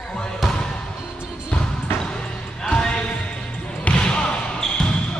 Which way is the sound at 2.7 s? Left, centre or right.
Left.